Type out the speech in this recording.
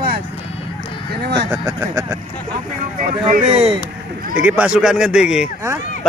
Mas. Ini Mas. Ngopi. Iki pasukan ngendi iki? Hah?